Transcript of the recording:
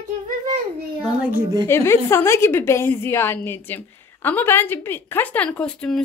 Gibi benziyor. Bana gibi. Evet, sana gibi benziyor anneciğim. Ama bence kaç tane kostümümüz